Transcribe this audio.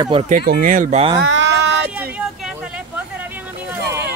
¿Por qué con él va? Ah, dijo que hasta la esposa era bien amiga de él.